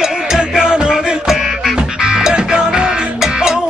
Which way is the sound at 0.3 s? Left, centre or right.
Centre.